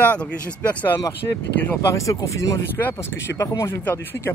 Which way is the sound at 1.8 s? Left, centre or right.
Left.